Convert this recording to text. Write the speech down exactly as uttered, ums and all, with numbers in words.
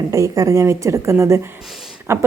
ഈ കറി ഞാൻ വെച്ചെടുക്കുന്നത്. അപ്പോൾ.